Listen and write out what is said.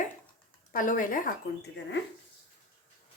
ಪಲಾವ್ ಎಲೆ ಹಾಕ್ಕೊತಿದ್ದೇನೆ.